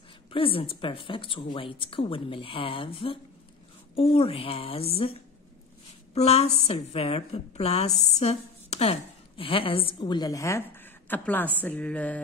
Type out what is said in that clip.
Present perfect هو يتكون من have or has plus verb plus has ولا have plus.